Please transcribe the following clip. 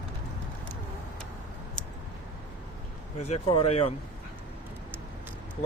Ви з якого району?